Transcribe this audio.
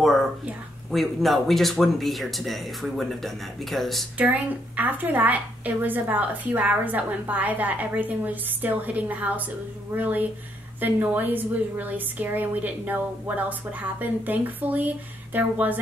Or we just wouldn't be here today if we wouldn't have done that, because after that, it was about a few hours that went by that everything was still hitting the house. It was really, the noise was really scary, and we didn't know what else would happen. Thankfully, there wasn't.